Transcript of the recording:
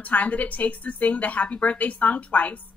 Time that it takes to sing the happy birthday song twice.